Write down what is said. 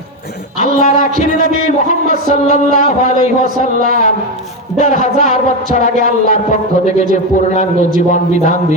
আল্লাহর আখিরি নবী মুহাম্মদ সাল্লাল্লাহু আলাইহি ওয়াসাল্লাম 1500 বছর আগে আল্লাহর পক্ষ থেকে যে পূর্ণাঙ্গ জীবন বিধান।